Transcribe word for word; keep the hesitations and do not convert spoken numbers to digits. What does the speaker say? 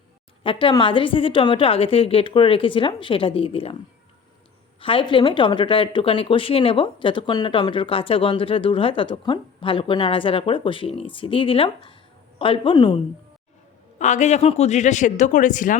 একটা মাঝারি সাইজের টমেটো আগে থেকে গ্রেট করে রেখেছিলাম, সেটা দিয়ে দিলাম। হাই ফ্লেমে টমেটোটা একটুখানি কষিয়ে নেব, যতক্ষণ না টমেটোর কাঁচা গন্ধটা দূর হয় ততক্ষণ ভালো করে নাড়াচাড়া করে কষিয়ে নিয়েছি। দিয়ে দিলাম অল্প নুন। আগে যখন কুদরিটা সেদ্ধ করেছিলাম।